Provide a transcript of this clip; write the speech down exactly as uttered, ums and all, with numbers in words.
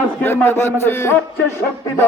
দেখতে পাচ্ছি। সবচেয়ে শক্তি।